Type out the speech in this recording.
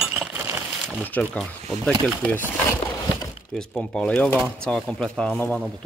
A uszczelka pod dekiel, tu jest pompa olejowa, cała kompleta nowa, no bo tu